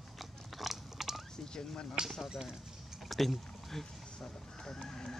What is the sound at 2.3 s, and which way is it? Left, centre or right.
Speech, right.